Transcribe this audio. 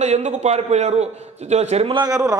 ఎందుకు పారిపోయారు? షర్మిల గారు.